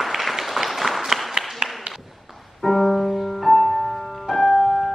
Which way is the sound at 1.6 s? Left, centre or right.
Right.